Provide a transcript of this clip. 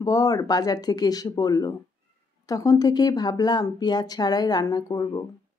বর বাজার থেকে এসে বলল। তখন থেকেই ভাবলাম পেঁয়াজ ছাড়াই রান্না করব।